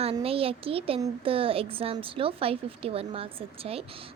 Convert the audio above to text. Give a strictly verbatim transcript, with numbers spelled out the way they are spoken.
అన్నయ్యకి టెన్త్ ఎగ్జామ్స్లో five fifty one marks వచ్చాయి.